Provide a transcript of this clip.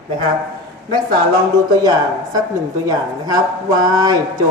นะครับ นักศึกษาลองดูตัวอย่างสักหนึ่งตัวอย่างนะครับ y โจ